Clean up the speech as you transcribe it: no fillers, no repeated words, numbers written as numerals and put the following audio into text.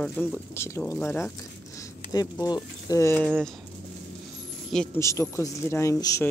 Gördüm bu ikili olarak ve bu 79 liraymış. Şöyle.